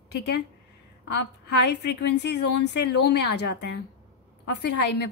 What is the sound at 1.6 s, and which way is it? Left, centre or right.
A woman's voice, left.